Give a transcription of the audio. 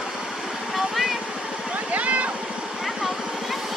เขามา เดี๋ยวหาเขา